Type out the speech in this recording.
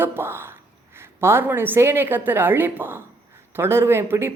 கொடுப்பார். பார்வோனின் சேனை கர்த்தர் அழிப்பார். தொடருவேன். பிடி.